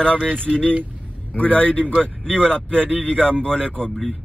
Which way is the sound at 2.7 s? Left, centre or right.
Right.